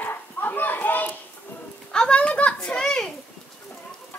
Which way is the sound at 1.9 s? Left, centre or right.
Centre.